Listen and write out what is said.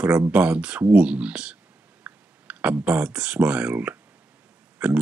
For Abbad's wounds. Abbad smiled and